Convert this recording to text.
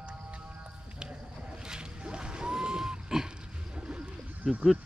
You good?